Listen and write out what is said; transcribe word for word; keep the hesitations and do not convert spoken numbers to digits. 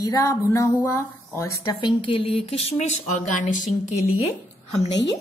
जीरा भुना हुआ और स्टफिंग के लिए किशमिश और गार्निशिंग के लिए हमने ये।